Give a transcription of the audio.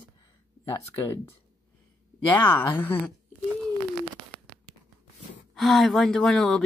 That's good. Yeah. I wonder when it'll be.